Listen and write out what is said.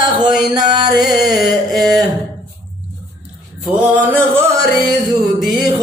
কইনারে। Phone করি যুদি